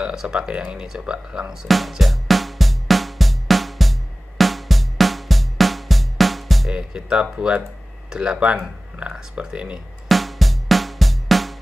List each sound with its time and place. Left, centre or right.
0.1 s speech: centre
1.5 s music: centre
6.7 s speech: centre
10.0 s music: centre